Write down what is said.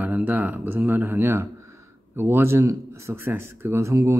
말한다. 무슨 말을 하냐? It wasn't a success. 그건 성공.